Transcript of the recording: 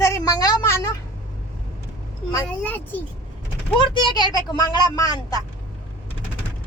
ಸರಿ, ಮಂಗಳಮ್ಮ ಅನ್ನು. ಪೂರ್ತಿಯಾಗಿ ಹೇಳ್ಬೇಕು ಮಂಗಳಮ್ಮ ಅಂತ.